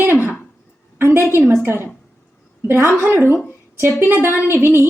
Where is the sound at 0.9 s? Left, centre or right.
Right.